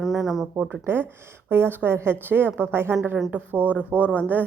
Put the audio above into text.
நம்ம போட்டுட்டு pi r square H. அப்போ 500 இன்ட்டு 4, 4 வந்து.